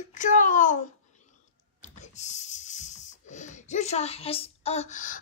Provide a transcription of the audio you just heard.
Straw. The straw has a.